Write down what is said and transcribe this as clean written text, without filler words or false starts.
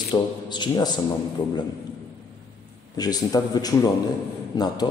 To, z czym ja sam mam problem. Że jestem tak wyczulony na to,